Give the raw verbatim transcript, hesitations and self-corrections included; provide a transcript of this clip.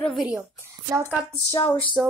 The video. Now it's got the shower, so.